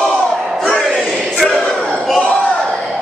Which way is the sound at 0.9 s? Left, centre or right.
Centre.